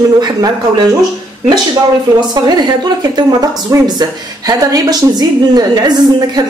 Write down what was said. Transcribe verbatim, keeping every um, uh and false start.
من واحد معلقه ولا جوج، ماشي ضروري في الوصفة، غير هادو راه كيعطيو مذاق زوين بزاف. هذا غير باش نزيد نعزز النكهة.